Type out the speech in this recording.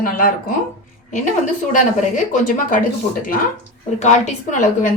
நல்லாயிருக்கும். எண்ணெய் வந்து சூடான பிறகு கொஞ்சமாக கடுகு போட்டுக்கலாம். ஒரு 1/4 டீஸ்பூன் அளவுக்கு.